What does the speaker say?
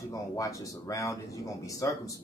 You're going to watch your surroundings. You're going to be circumspect.